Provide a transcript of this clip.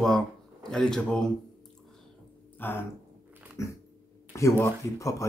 Are eligible and who are a proper.